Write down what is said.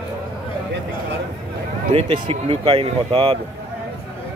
35 mil km rodado.